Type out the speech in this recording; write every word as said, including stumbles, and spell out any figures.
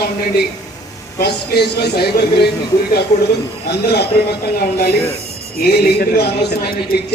ఉండండి. First place లో cyber crime కి గురి కాకూడదు. అందరూ అప్రమత్తంగా ఉండాలి. ఏ లింక్ లో అనవసరమైన క్లిక్.